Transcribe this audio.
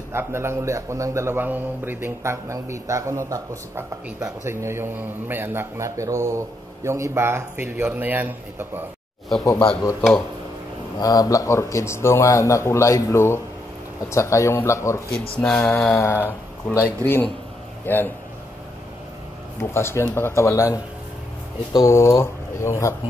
Up na lang uli ako ng dalawang breeding tank ng betta ko, no? Tapos ipapakita ko sa inyo yung may anak na, pero yung iba failure na yan. Ito po. Ito po, bago to. Black orchids do nga na kulay blue at saka yung black orchids na kulay green. Yan. Bukas yan pakakawalan. Ito yung half.